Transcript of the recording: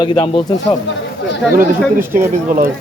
কি দাম বলছেন সব? এগুলো 230 টাকা পিস বলা হয়েছে।